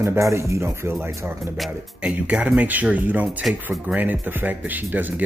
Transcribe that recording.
About it, you don't feel like talking about it. And you got to make sure you don't take for granted the fact that she doesn't get